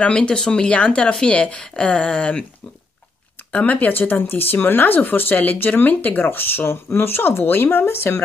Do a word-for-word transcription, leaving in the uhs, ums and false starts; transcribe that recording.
Veramente somigliante alla fine. Eh, a me piace tantissimo. Il naso forse è leggermente grosso, non so a voi, ma a me sembra.